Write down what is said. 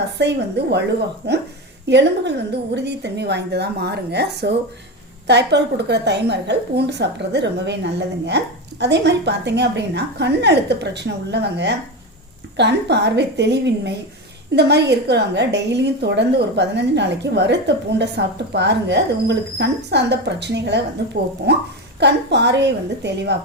தசை வந்து வலுவாகும், எலும்புகள் வந்து உறுதித்தன்மை வாய்ந்ததாக மாறுங்க. ஸோ தாய்ப்பால் கொடுக்குற தாய்மார்கள் பூண்டு சாப்பிட்றது ரொம்பவே நல்லதுங்க. அதே மாதிரி பார்த்தீங்க அப்படின்னா கண் அழுத்த பிரச்சனை உள்ளவங்க, கண் பார்வை தெளிவின்மை இந்த மாதிரி இருக்கிறவங்க டெய்லியும் தொடர்ந்து ஒரு 15 நாளைக்கு வறுத்த பூண்டை சாப்பிட்டு பாருங்கள். அது உங்களுக்கு கண் சார்ந்த பிரச்சனைகளை வந்து போக்கும், கண் பார்வையை வந்து தெளிவாக்கும்.